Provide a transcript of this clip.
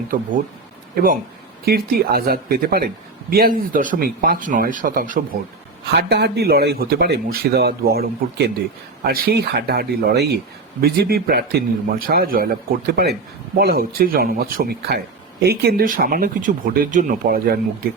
Vote এবং কীর্তি আজাদ পেতে পারেন 42.59% ভোট। হাড্ডাহাড্ডি লড়াই হতে পারে মুর্শিদাবাদ বহরমপুর কেন্দ্রে। আর সেই হাড্ডাহাড্ডি লড়াইয়ে বিজেপি প্রার্থী নির্মল সাহা জয়লাভ করতে পারেন বলা হচ্ছে জনমত সমীক্ষায়। এই কেন্দ্রে সামান্য কিছু ভোটের জন্য পরাজয়ের মুখ।